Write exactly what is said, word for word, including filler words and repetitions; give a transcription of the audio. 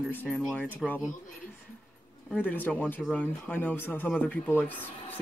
Understand why it's a problem. Or they just don't want to run. I know some, some other people I've seen.